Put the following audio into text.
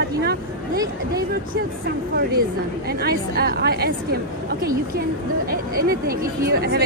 They were killed some for reason. And I asked him, okay, you can do anything if you have.